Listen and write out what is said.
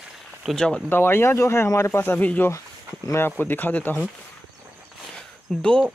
तो जब दवाइयाँ जो है हमारे पास अभी जो मैं आपको दिखा देता हूँ, दो।